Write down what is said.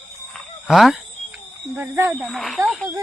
हा. बरं, जाऊ द्या मला, जाऊ का?